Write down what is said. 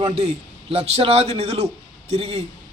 లక్షలాది నిధులు తిరిగి.